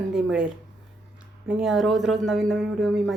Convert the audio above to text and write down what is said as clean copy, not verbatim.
संधी मिळेल. आणि रोज रोज नवीन नवीन व्हिडिओ मी माझ्या.